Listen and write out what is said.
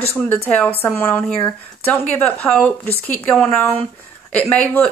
Just wanted to tell someone on here, don't give up hope. Just keep going on. It may look